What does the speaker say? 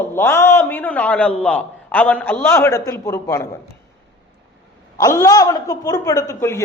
லாமினுன் அலல்லாஹ், அவன் அல்லாஹ்விடத்தில் பொறுப்பானவன். அல்லாஹ் அவனுக்கு பொறுப்பெடுத்துக் கொள்கிறான்.